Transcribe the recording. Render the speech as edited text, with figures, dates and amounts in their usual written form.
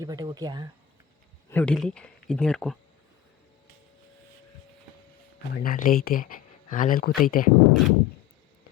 ಬಟ್ಟೆ ಓಕೆಯಾ? ನೋಡಿಲ್ಲಿ ಇದನ್ನೇ ಹರ್ಕೊ. ಅಣ್ಣ ಅಲ್ಲೇ ಐತೆ, ಹಾಲಲ್ಲಿ ಕೂತೈತೆ.